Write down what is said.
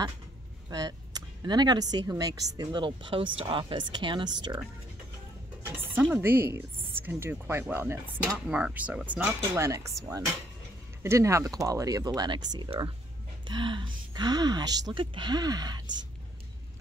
And then I got to see who makes the little post office canister. Some of these can do quite well, and it's not marked, so it's not the Lenox one. It didn't have the quality of the Lenox either. Gosh, look at that.